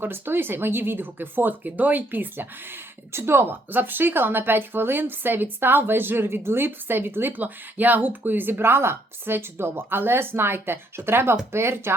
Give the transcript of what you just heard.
Користуюся, мої відгуки, фотки до і після. Чудово, запшикала на 5 хвилин, все відстав, весь жир відлип, все відлипло. Я губкою зібрала, все чудово. Але знайте, що треба в перчатках.